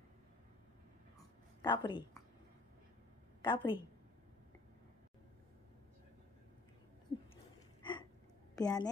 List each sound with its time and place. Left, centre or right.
1.6 s a woman's voice: centre
3.4 s a woman's voice: centre
7.8 s a sound: centre
8.5 s a woman's voice: centre